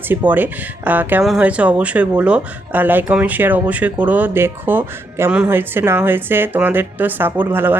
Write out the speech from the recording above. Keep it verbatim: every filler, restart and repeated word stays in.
পরে। কেমন হয়েছে অবশ্যই বলো, like comment share অবশ্যই করো, দেখো কেমন হয়েছে না হয়েছে। তোমাদের তো সাপোর্ট ভালোবাসা।